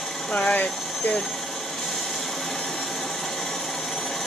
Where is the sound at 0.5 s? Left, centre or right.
Left.